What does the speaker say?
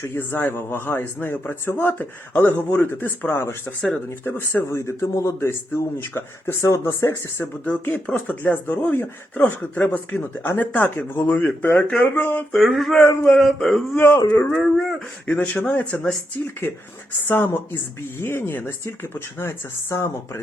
Що є зайва вага і з нею працювати, але говорити: ти справишся, всередині в тебе все вийде, ти молодець, ти умнічка, ти все одно сексі, все буде окей, просто для здоров'я трошки треба скинути, а не так, як в голові: ти корова, ти жирна, ти за. І починається настільки самоізбієння, настільки починається.